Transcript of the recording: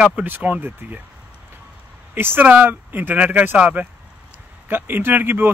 आपको डिस्काउंट देती है। इस तरह इंटरनेट का हिसाब है। इंटरनेट की बहुत।